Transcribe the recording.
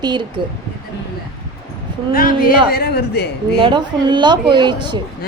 இருக்கு. ஃபுல்லாக வேற வருது. இந்த இடம் ஃபுல்லாக போயிடுச்சு.